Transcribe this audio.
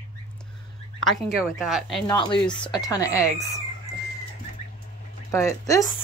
I can go with that and not lose a ton of eggs. But this